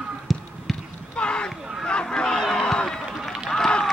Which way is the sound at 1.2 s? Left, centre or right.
Left.